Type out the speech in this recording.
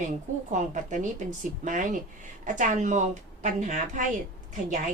หน่งคู่ครองปัตตานีเป็น10ไม้เนี่ยอาจารย์มองปัญหาไพ่ขยาย